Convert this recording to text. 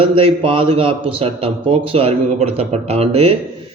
குழந்தை பாதுகாப்பு சட்டம் போக்சோ அறிமுகப்படுத்தப்பட்ட ஆண்டு.